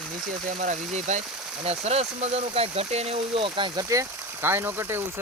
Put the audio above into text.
નીચે છે અમારા વિજયભાઈ. અને સરસ મજાનું કાંઈ ઘટે ને એવું, જો કાંઈ ઘટે, કાંઈ ન ઘટે એવું.